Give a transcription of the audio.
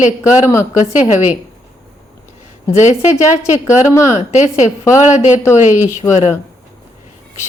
कर्म कसे हवे? जैसे ज्याचे कर्म तैसे फळ देतो रे ईश्वर.